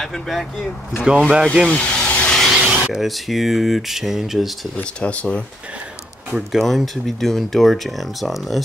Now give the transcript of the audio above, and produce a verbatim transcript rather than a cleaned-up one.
Diving back in. He's going back in. Guys, huge changes to this Tesla. We're going to be doing door jambs on this.